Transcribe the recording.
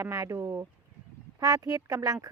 มาดู พระอาทิตย์กำลัง